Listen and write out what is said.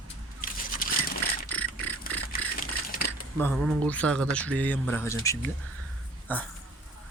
Bakın onun kursağı kadar şuraya yem bırakacağım şimdi. Ah.